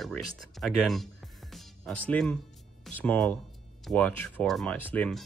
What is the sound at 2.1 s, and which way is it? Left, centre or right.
Speech, centre.